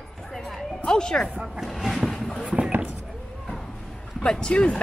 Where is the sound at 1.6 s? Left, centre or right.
Centre.